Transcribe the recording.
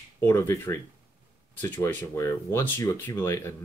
Auto victory situation where once you accumulate